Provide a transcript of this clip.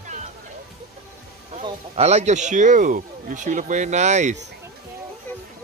I like your shoe. Your shoe look very nice.